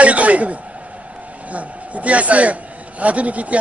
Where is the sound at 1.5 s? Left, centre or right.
Right.